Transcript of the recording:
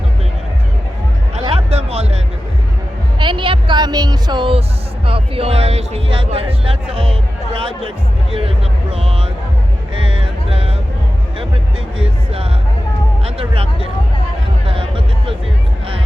Opinion too. I'll have them all anyway. Any upcoming shows of yours? Well, yeah, there are lots of projects here and abroad, and everything is under wrap yet. And but it will be